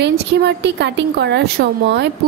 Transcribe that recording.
French খিমারটি cutting করার সময়।